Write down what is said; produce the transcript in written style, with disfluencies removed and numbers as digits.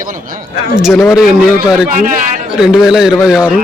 జనవరి 8వ తారీఖు 2026.